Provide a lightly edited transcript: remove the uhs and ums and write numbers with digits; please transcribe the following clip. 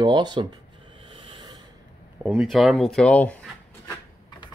Awesome. Only time will tell.